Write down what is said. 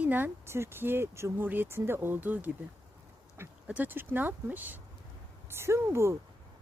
Aynen Türkiye Cumhuriyeti'nde olduğu gibi. Atatürk ne yapmış? Tüm bu